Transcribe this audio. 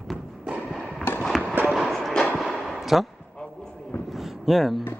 Co? Nie.